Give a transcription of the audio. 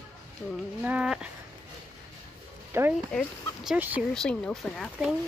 Not. Is there seriously no FNAF thing?